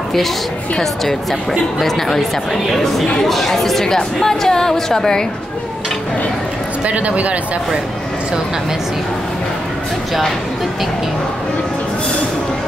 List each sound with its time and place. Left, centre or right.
1.8 s speech: centre
6.9 s speech: right